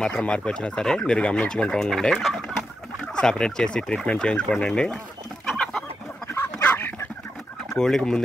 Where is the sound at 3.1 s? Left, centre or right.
Centre.